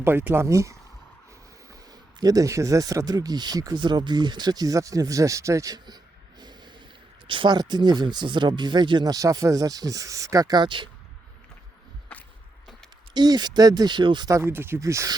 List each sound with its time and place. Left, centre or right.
0.0 s speech: centre
2.2 s speech: centre
6.4 s a sound: centre
7.3 s speech: centre
13.1 s speech: centre